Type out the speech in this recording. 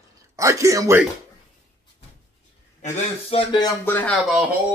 I can't wait. And then Sunday, I'm going to have a whole